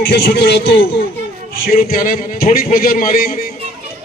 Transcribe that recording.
મુખ્ય સૂત્ર હતું શીરું, ત્યારે થોડીક નજર મારી.